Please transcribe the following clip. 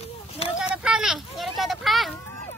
យកចូលទៅផើងនេះយកចូលទៅផើង។